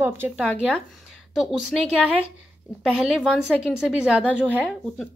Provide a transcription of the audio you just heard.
Object आ गया तो उसने क्या है, पहले 1 सेकंड से भी ज़्यादा जो है।